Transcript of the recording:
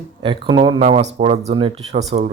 এখনও নামাজ পড়ার জন্য এটি সচল।